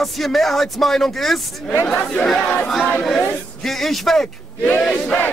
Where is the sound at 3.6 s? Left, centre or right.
Centre.